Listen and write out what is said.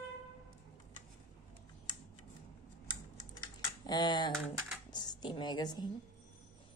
And the magazine.